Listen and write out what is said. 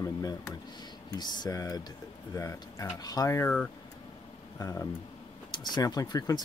Meant when he said that at higher sampling frequencies,